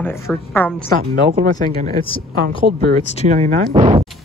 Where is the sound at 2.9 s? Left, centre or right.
Centre.